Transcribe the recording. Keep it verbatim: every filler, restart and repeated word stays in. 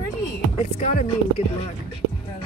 Pretty. It's gotta mean good luck.